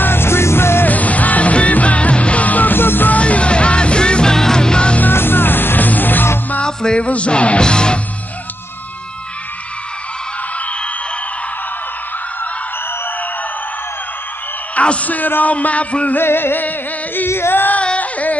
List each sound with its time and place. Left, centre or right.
0.0 s music: left
0.8 s music: left
2.7 s music: left
3.1 s music: left
5.1 s music: left
6.6 s music: left
14.8 s speech: left
15.5 s speech: left
16.2 s music: left
17.3 s female singing: left
17.9 s music: left